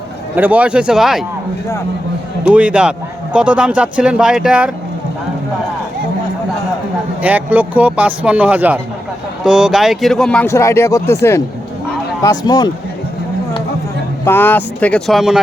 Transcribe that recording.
এটা বয়স হয়েছে ভাই? দুই দাঁত। কত দাম চাচ্ছিলেন ভাই এটার? 1,55,000। তো গায়ে কীরকম মাংসের আইডিয়া করতেছেন? 5 মণ? 5 থেকে 6 মণ।